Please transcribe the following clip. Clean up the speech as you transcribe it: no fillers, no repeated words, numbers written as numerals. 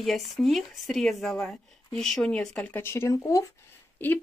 Я с них срезала еще несколько черенков и